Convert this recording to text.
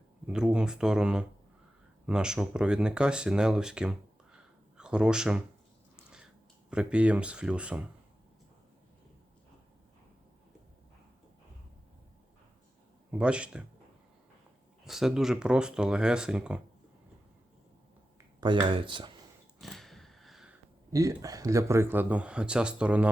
Другу сторону нашого провідника сінеловським хорошим припієм з флюсом. Бачите? Все дуже просто, легесенько паяється. І для прикладу, оця сторона.